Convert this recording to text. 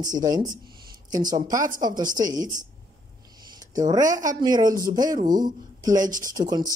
Incident in some parts of the state, the Rear Admiral Zubairu pledged to continue.